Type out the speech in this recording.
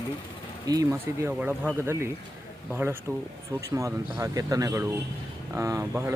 ಈ ಮಸೀದಿಯ ಒಳಭಾಗದಲ್ಲಿ ಬಹಳಷ್ಟು ಸೂಕ್ಷ್ಮವಾದಂತಹ ಕೆತ್ತನೆಗಳು, ಬಹಳ.